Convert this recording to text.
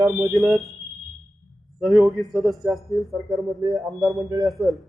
सरकारमधीलच सहयोगी सदस्य असतील, सरकारमधले आमदार मंडळी असेल.